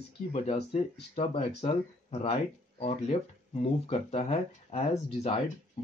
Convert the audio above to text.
इसकी वजह से stub axle right और लेफ्ट मूव करता है एज डिजायर्ड।